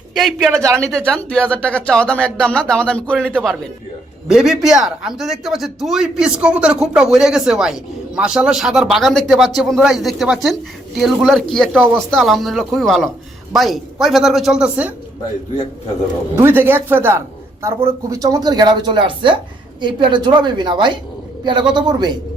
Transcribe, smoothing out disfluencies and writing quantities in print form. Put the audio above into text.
এই পেয়ারটা যারা নিতে চান 2000 টাকা চাওয়া দাম, একদম না, দামাদামি করে নিতে পারবেন। বেবি পেয়ার আমি তো দেখতে পাচ্ছি দুই পিস কবুতর খুবটা ভরে গেছে ভাই, মাশাআল্লাহ। সাদার বাগান দেখতে পাচ্ছি বন্ধুরা, এই দেখতে পাচ্ছেন টেলগুলার কি একটা অবস্থা, আলহামদুলিল্লাহ খুবই ভালো। ভাই কয় ফেদার করে চলতেছে? ভাই দুই এক ফেদার হবে। 2 থেকে 1 ফেদার। তারপরে খুবই চমৎকার ঘেরাবে চলে আসছে। এই পেয়ারটা জোড়া বেবি না ভাই? পেয়ারটা কত পড়বে?